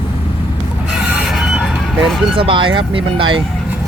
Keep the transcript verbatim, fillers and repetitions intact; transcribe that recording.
เดินขึ้นสบายครับมีบันได